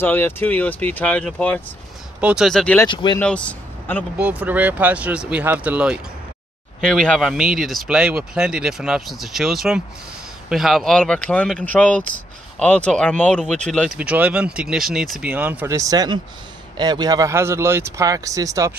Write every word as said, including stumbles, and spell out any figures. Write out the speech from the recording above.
So we have two U S B charging ports, both sides have the electric windows, and up above for the rear passengers we have the light. Here we have our media display with plenty of different options to choose from. We have all of our climate controls, also our mode of which we'd like to be driving. The ignition needs to be on for this setting. Uh, we have our hazard lights, park assist option.